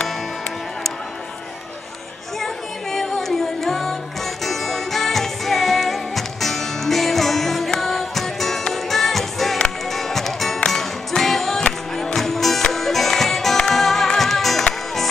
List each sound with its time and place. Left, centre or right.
2.4 s music: centre